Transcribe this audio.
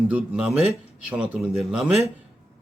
হিন্দুর নামে, সনাতনীদের নামে।